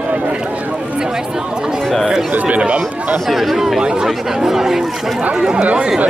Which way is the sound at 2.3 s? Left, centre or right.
Right.